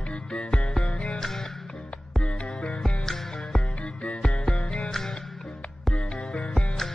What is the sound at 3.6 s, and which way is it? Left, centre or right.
Music, left.